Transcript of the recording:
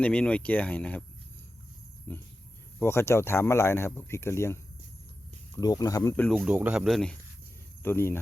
ได้มีหน่วยแก่ให้นะครับ นี่เพราะว่าเขาเจ้าถามมาหลายนะครับบักพริกกะเหรี่ยง ดกนะครับ มันเป็นลูกดกนะครับเด้อนี่ ตัวนี้นะ